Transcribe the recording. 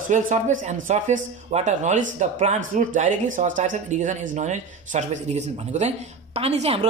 Soil surface and surface water nourish the plants root directly. Such types of irrigation is known as surface irrigation. भनेको चाहिँ पानी चाहिँ हाम्रो।